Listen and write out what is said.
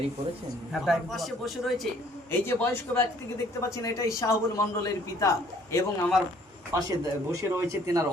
করেছেন? হ্যাঁ, পাশে বসে রয়েছে এই যে বয়স্ক ব্যক্তিকে দেখতে পাচ্ছেন, এটাই শাহবুল মণ্ডলের পিতা, এবং আমার পাশে বসে রয়েছে তেনার।